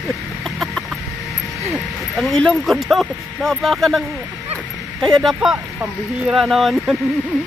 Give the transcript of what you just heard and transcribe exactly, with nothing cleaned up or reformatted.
Ang ilong ko daw, napaka ng kaya dapa. Pambihira naman yun.